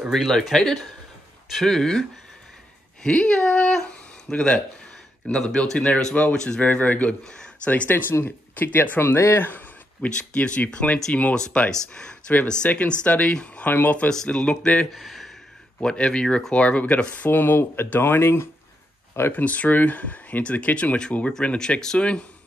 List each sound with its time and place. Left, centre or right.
0.1 s speech: centre
6.6 s speech: left
7.7 s speech: left
9.1 s speech: left
10.0 s speech: centre
14.9 s a sound: centre
15.8 s speech: centre; by 18.5 s left
19.3 s speech: left